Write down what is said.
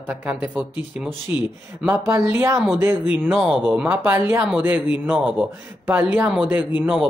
Attaccante fortissimo, sì, ma parliamo del rinnovo, ma parliamo del rinnovo, parliamo del rinnovo.